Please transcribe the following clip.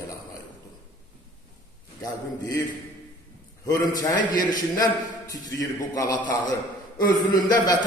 Elə ana yurdum. Qəlbim deyir, hörümçəyin yerişindən titrəyir bu qalatağı. Özünündə vətən.